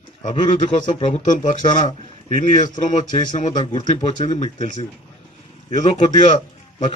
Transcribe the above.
అభివృద్ధి కోసం ప్రభుత్వం పక్షాన ఎన్ని చేస్తున్నామో చేసినామో దానికి గుర్తింపు వచ్చింది, మీకు తెలిసింది. ఏదో కొద్దిగా మా.